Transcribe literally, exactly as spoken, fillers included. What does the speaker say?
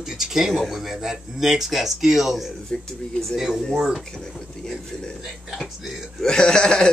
That you came up with, man. That Next Got Skills. Yeah, the victory is It imminent. worked. Connect with the infinite. Next Got Skills.